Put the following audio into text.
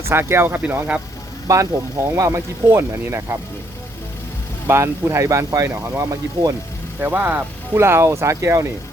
สาแก้วครับพี่น้องครับ บ้านผมฮ้องว่ามะขี้โพ่นอันนี้นะครับนี่ บ้านผู้ไทยบ้านไฟเนี่ยฮ้องว่ามะขี้โพ่นแต่ว่าผู้ลาวสาแก้วนี่